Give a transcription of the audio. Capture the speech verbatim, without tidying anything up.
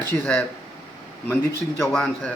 Saeb, Mandeep Singh Chauhan Saheb.